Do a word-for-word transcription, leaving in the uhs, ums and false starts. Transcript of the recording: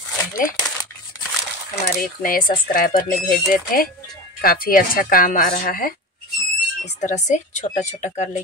पहले हमारे एक नए सब्सक्राइबर ने भेजे थे, काफ़ी अच्छा काम आ रहा है। इस तरह से छोटा छोटा कर लेंगे।